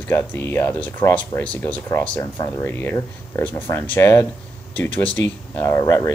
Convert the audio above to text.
Got the there's a cross brace that goes across there in front of the radiator. There's my friend Chad, Too Twisty, Rattrays